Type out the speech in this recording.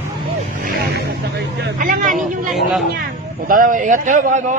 Alanganin yung landing niya. Punta na, ingat kayo, baka.